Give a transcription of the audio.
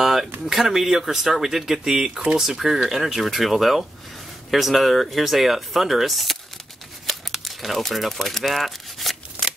Kind of mediocre start. We did get the cool Superior Energy Retrieval, though. Here's a Thundurus. Kind of open it up like that.